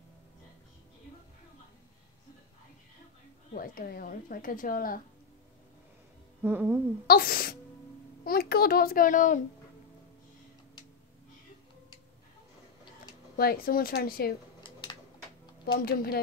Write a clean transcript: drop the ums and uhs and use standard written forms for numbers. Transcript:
What is going on with my controller? Mm-mm. Off! Oh my god, what's going on? Wait, someone's trying to shoot. But I'm jumping over.